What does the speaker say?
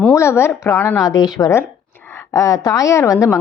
மூலவர் பிராணநாதேஸ்வரர், தாயார் வந்து